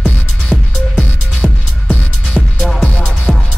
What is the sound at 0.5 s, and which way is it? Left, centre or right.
Music, left.